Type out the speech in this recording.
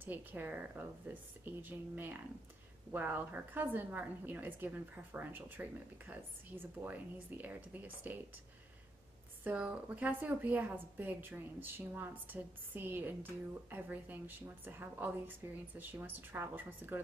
Take care of this aging man, while her cousin Martin, is given preferential treatment because he's a boy and he's the heir to the estate. So Cassiopeia has big dreams. She wants to see and do everything. She wants to have all the experiences. She wants to travel. She wants to go to